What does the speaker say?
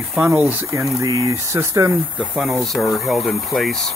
Funnels in the system. The funnels are held in place.